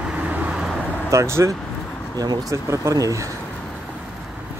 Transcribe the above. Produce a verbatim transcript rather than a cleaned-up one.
Также я могу сказать про парней.